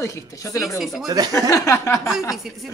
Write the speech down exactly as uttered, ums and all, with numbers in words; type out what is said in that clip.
Dijiste, yo te lo pregunto. Sí, sí, sí, muy difícil. Muy difícil. Sí.